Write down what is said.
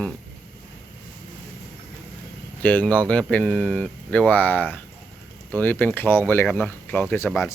เจิงนองตรงนี้เป็นเรียกว่า ตรงนี้เป็นคลองไปเลยครับเนาะคลองเทศบาล